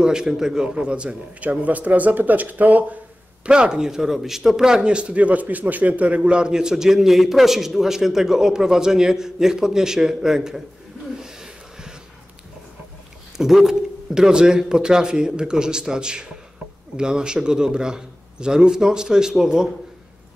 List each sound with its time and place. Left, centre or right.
0.0 s a man's voice: centre; by 3.0 s right
3.4 s speech: centre
11.1 s a sound: centre
13.4 s speech: centre